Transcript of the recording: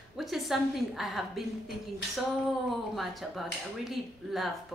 Which is something I have been thinking so much about. I really love.